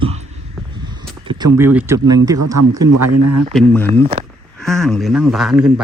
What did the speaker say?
จุดชมวิวอีกจุดหนึ่งที่เขาทำขึ้นไว้นะฮะเป็นเหมือนห้างหรือนั่งร้านขึ้นไป